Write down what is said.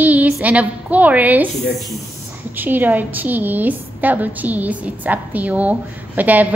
Cheese, and of course, Cheddar cheese. Cheddar cheese, double cheese. It's up to you. Whatever.